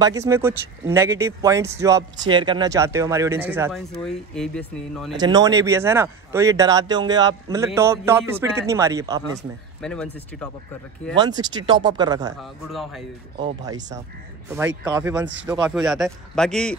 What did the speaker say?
बाकी इसमें कुछ नेगेटिव पॉइंट्स जो आप शेयर करना चाहते हो हमारी ऑडियंस के साथ? पॉइंट्स वही ABS नहीं, नॉन। अच्छा, नॉन ABS है ना, तो ये डराते होंगे आप। मतलब टॉप स्पीड कितनी मारी है आपने इसमें? मैंने 160 टॉप अप कर रखी है। 160 टॉप अप कर रखा है? हाँ, गुड़गांव हाईवे पे। ओ भाई साहब, तो भाई काफ़ी 160 तो काफ़ी हो जाता है। बाकी।